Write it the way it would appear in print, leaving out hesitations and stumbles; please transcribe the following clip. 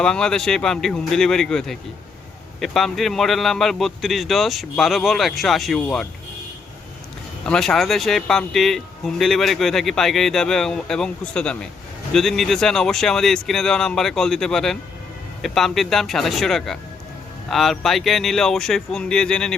বাংলাদেশে এই পাম্পটি home delivery করে থাকি। এই পাম্পটির model number 3210, 12 volt, 180 watt. আমরা সারা দেশে এই পাম্পটি হোম ডেলিভারি করে থাকি পাইকারি দামে এবং খুচরা দামে। যদি নিতে চান, অবশ্যই আমাদের স্ক্রিনে দেওয়া নাম্বারে কল দিতে পারেন। এই পাম্পটির দাম 2700 টাকা। আর পাইকারি নিলে অবশ্যই ফোন দিয়ে জেনে।